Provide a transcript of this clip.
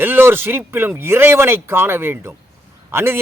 எல்லோர் சிரிப்பிலும் இறைவனை காண வேண்டும். அநீதி.